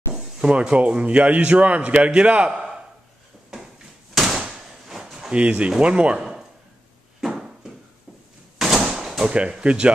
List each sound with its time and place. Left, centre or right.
0.1 s speech: centre
4.1 s door: centre
4.4 s drawer open or close: centre
5.3 s speech: right
7.2 s a sound: centre
8.5 s a sound: centre
9.3 s speech: right